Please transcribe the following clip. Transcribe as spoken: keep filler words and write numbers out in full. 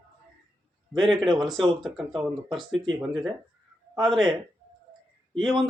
ಬೇರೆ ಕಡೆ ವಲಸೆ ಹೋಗ್ತಕ್ಕಂಥ ಒಂದು ಪರಿಸ್ಥಿತಿ ಬಂದಿದೆ. ಆದರೆ ಈ ಒಂದು.